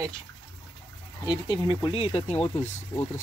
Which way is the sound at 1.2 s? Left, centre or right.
Centre.